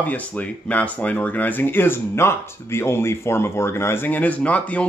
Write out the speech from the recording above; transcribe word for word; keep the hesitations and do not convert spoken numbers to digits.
Obviously, mass line organizing is not the only form of organizing and is not the only